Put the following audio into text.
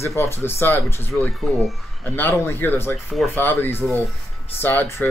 Zip off to the side, which is really cool. And not only here, there's like 4 or 5 of these little side